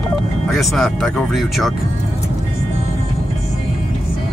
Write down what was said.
I guess not. Back over to you, Chuck.